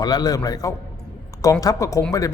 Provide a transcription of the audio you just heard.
แล้วเริ่มอะไรเขา กองทัพก็คงไม่ได้